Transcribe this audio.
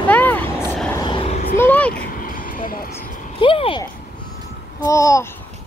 Bats. It's more like Robots. Yeah. Oh.